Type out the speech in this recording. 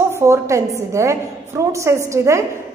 4 tense ಇದೆ. Fruits ಎಷ್ಟಿದೆ?